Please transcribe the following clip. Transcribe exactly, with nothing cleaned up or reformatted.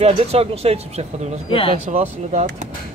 Ja, dit zou ik nog steeds op zich wel doen als ik met Ja. mensen was, inderdaad.